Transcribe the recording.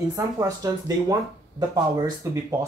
In some questions, they want the powers to be positive.